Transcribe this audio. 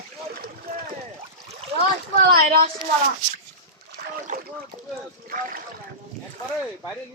Rasmalai, rasmalai. একবারে বাইরে।